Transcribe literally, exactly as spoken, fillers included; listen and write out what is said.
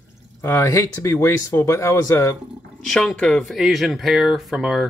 Uh, I hate to be wasteful, but that was a chunk of Asian pear from our